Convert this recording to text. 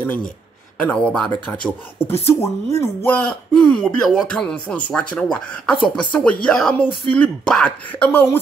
No nyɛ ɛna wɔba abɛka kyerɛ wo. Ɔpɛ sɛ wɔnwini waa wohu obi a wɔka wo mfonso akyerɛ wo a, asɛ ɔpɛ sɛ wɔyɛ ama wo feel bad, ɛma wo.